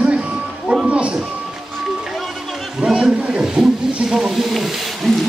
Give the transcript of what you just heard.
Weg, open klasse. We gaan eens even kijken hoe dit zich gaat ontwikkelen. Wie